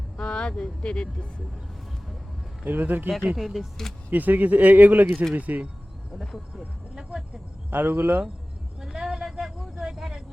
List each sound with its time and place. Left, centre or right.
0.2 s speech: left
2.6 s speech: right
3.3 s speech: centre
4.1 s speech: right
6.1 s speech: centre
6.9 s speech: centre
7.7 s speech: right
8.8 s vehicle: centre
9.4 s a sound: centre